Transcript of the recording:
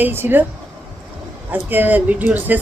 এই ছিল আজকে ভিডিওর শেষ।